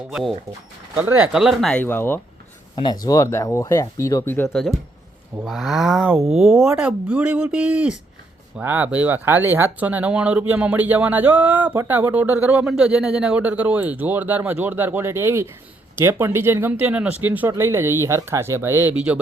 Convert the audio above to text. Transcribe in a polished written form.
ઓહો, કલરે કલર ના આવ્યા હો અને જોરદાર. ઓ હે, આ પીરો પીરો તો જો. વાહ, what a beautiful piece! વાહ ભાઈ વાહ, ખાલી 799 રૂપિયામાં મળી જવાના. જો, ફટાફટ ઓર્ડર કરવા માંડજો જેને જેને ઓર્ડર કરવો હોય. જોરદારમાં જોરદાર ક્વોલિટી આવી. જે પણ ડિઝાઇન ગમતી હોય ને એનો સ્ક્રીનશોટ લઈ લેજે. એ હરખા છે ભાઈ, એ બીજો.